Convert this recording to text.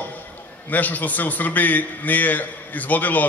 Nešto što se u Srbiji nije izvodilo.